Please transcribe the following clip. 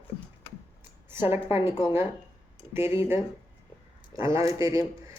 Select பண்ணிக்கோங்க. தெரியுது, நல்லாவே தெரியும்.